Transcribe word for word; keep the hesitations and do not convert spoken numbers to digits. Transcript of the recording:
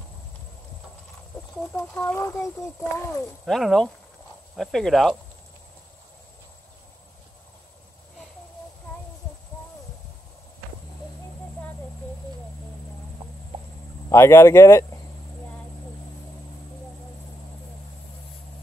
Okay, but how will they get down? I don't know. I figured out. I gotta get it.